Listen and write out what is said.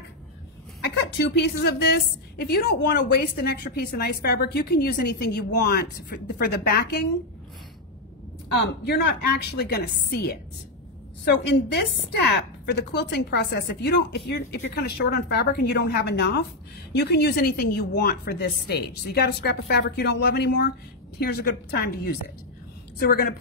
I cut two pieces of this. If you don't want to waste an extra piece of nice fabric, you can use anything you want for the backing. You're not actually going to see it. So in this step for the quilting process, if you're kind of short on fabric and you don't have enough, you can use anything you want for this stage. So you got a scrap of fabric you don't love anymore, here's a good time to use it. So we're going to